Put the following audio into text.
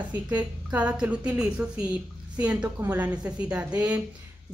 Así que cada que lo utilizo sí siento como la necesidad de